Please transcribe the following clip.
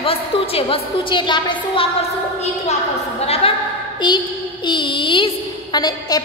વસ્તુ છે, વસ્તુ છે એટલે આપણે શું વાપરશું? ઈટ વાપરશું, બરાબર? It is અને.